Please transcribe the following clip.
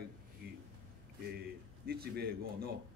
議、日米豪の。